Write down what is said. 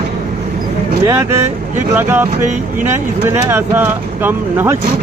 में ते एह् गलागा भई इ'नें इस बेल्लै ऐसा कम्म नेहा शुरू।